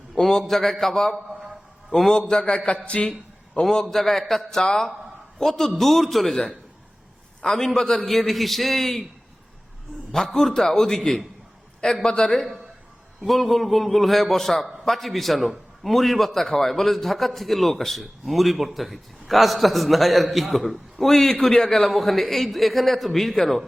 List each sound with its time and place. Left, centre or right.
0.2 s a man's voice: centre
1.1 s a sound: centre
2.0 s a man's voice: centre
2.8 s speech: left
3.6 s a man's voice: centre
4.4 s a man's voice: centre
7.4 s a man's voice: centre
10.1 s a man's voice: centre
12.3 s a man's voice: centre